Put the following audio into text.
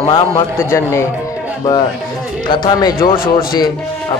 तमाम भक्तजन ने कथा में जोर शोर से।